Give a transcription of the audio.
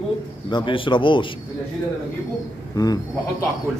ما بيشربوش. فلاجيل أنا بجيبه وبحطه على الكل.